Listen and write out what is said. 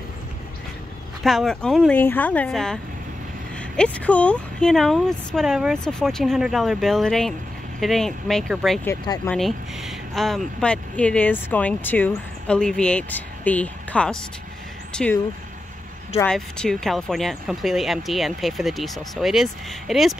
Power only, holler. It's cool, you know, it's whatever. It's a $1,400 bill. It ain't make or break it type money. But it is going to alleviate the cost to drive to California completely empty and pay for the diesel. So it is.